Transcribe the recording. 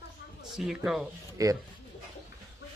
49 เอ็ด